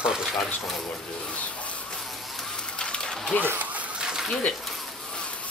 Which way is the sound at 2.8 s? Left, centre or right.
Left.